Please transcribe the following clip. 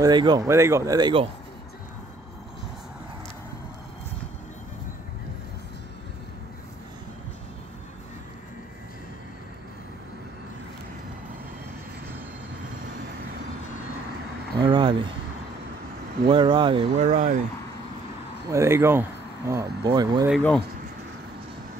Where they go? Where they go? There they go. Where are they? Where are they? Where are they? Where they go? Oh boy, where they go?